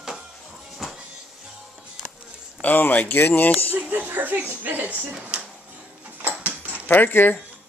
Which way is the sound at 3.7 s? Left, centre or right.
Right.